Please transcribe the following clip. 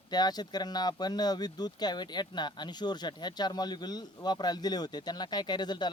त्या शेतकऱ्यांना आपण विद्युत, कॅवेट, एटना आणि शोरशट ह्या चार मॉलिक्युल वापरायला दिले होते. त्यांना काय काय रिझल्ट आला?